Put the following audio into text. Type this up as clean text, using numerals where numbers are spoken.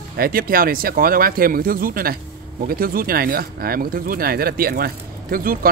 Đấy, tiếp theo thì sẽ có cho bác thêm một cái thước rút nữa này, một cái thước rút như này nữa. Đấy, một cái thước rút như này rất là tiện con này. Thước rút con.